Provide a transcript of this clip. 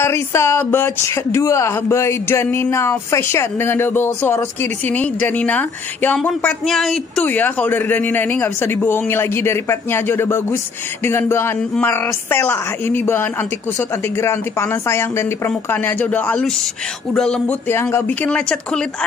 Risa Batch 2 by Danina Fashion dengan double Swarovski di sini. Danina, ya ampun petnya itu ya, kalau dari Danina ini nggak bisa dibohongi lagi, dari petnya aja udah bagus dengan bahan Marcella. Ini bahan anti kusut, anti gerah, anti panas sayang, dan di permukaannya aja udah halus, udah lembut ya, nggak bikin lecet kulit.